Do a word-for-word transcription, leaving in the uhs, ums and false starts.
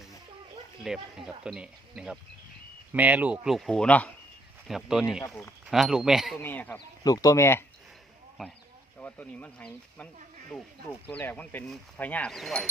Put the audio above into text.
เล็บนี่ครับตัวนี้นี่ครับ แม่ลูกลูกผูเนาะนี่ครับตัวนี้ ครับผม ฮะลูกแม่ ตัวแม่ครับ ลูกตัวแม่ แต่ว่าตัวนี้มันให้มันลูกลูกตัวแรกมันเป็นพญากล้วย